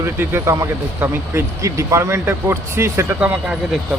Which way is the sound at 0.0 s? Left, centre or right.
Right.